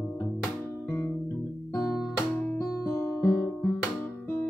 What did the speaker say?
(no speech)